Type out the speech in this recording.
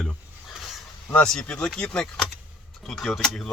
У нас є підлокітник, тут є отаких два.